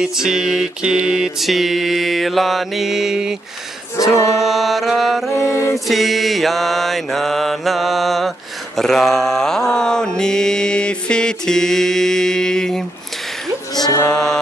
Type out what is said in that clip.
Tsiky tsilany, soara re fiainana, raha ny fitia.